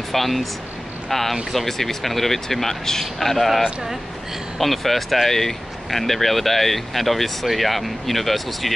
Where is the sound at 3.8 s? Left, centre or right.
Centre.